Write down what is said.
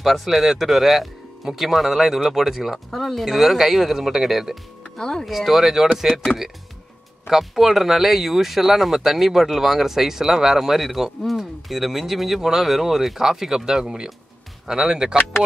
பர்ஸில் எதாவது எடுத்துகிட்டு வர முக்கியமானதெல்லாம் இது உள்ளே போட்டு வச்சுக்கலாம். இது வெறும் கை வைக்கிறது மட்டும் கிடையாது, ஸ்டோரேஜோட சேர்த்து. இது கப் ஹோல்டர்னாலே யூஸ்வலாக நம்ம தண்ணி பாட்டில் வாங்குற சைஸ் எல்லாம் வேற மாதிரி இருக்கும். இதில் மிஞ்சி மிஞ்சி போனால் வெறும் ஒரு காஃபி கப் தான் வைக்க முடியும். அதனால இந்த கப்